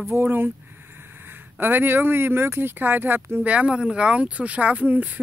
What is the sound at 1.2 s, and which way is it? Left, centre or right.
Speech, right.